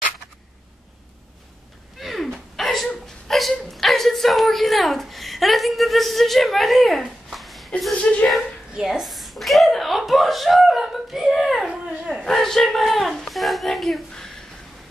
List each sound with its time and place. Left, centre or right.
2.0 s a sound: centre
2.5 s chuckle: centre
7.9 s speech: centre
8.7 s a sound: centre
11.6 s dog: centre
12.3 s speech: centre